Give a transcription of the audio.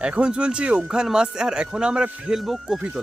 এখন চলছে অঘ্রান মাস, আর এখন আমরা ফেলবো কপি।